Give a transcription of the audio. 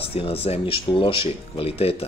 Na zemljištu lošijeg kvaliteta.